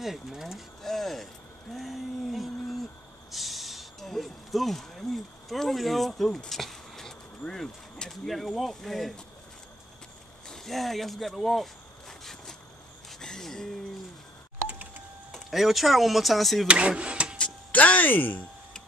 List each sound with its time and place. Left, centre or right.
0.0 s speech: centre
10.5 s a sound: centre
14.7 s a sound: right
15.3 s speech: centre
16.6 s speech: centre
17.4 s speech: centre